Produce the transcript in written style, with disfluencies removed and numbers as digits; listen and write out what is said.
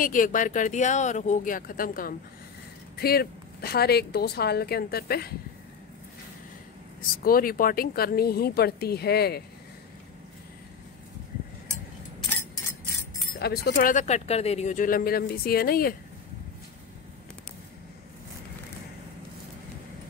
कि एक बार कर दिया और हो गया ख़त्म काम। फिर हर 1-2 साल के अंतर पे इसको रिपोर्टिंग करनी ही पड़ती है। अब इसको थोड़ा सा कट कर दे रही हूँ, जो लंबी लंबी सी है ना ये।